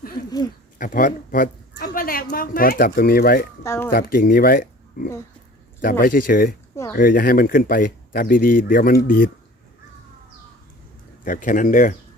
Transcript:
อ่ะพอดพอด เอาปลาแดกบอกไหม พอจับตรงนี้ไว้ จับกิ่งนี้ไว้ จับไว้เฉยๆ เอออย่าให้มันขึ้นไป จับดีๆ เดี๋ยวมันดีด จับแค่นั้นเด้อ